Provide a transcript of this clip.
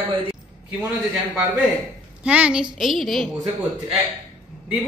কি মনে হচ্ছে জ্যাম পারবে? হ্যাঁ, এই রে বসে করছে।